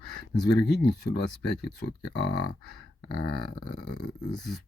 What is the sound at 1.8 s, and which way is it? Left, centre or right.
Speech, left.